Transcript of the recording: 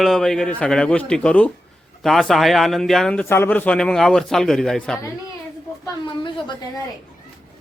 वगैरे सगळ्या गोष्टी करू. तर असं आहे आनंदी आनंद. चाल बरं सोन्या, मग आवर, चाल घरी जायचं आपल्याला. नाही, पप्पा मम्मी सोबत येणार आहे.